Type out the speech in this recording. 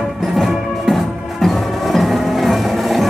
(no speech)